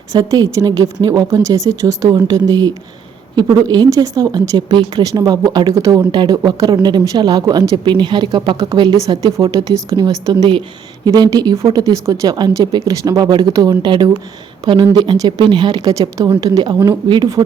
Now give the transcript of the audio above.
సత్య ఇచ్చిన గిఫ్ట్ని ఓపెన్ చేసి చూస్తూ ఉంటుంది. ఇప్పుడు ఏం చేస్తావు అని చెప్పి కృష్ణబాబు అడుగుతూ ఉంటాడు. ఒక్క 2 నిమిషాలు ఆగు అని చెప్పి నిహారిక పక్కకు వెళ్ళి సత్య ఫోటో తీసుకుని వస్తుంది. ఇదేంటి ఈ ఫోటో తీసుకొచ్చావు అని చెప్పి కృష్ణబాబు అడుగుతూ ఉంటాడు. పనుంది అని చెప్పి నిహారిక చెప్తూ ఉంటుంది. అవును, వీడి ఫోటో.